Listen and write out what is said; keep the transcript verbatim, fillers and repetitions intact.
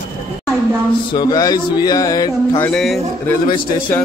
So guys, we are at Thane railway station.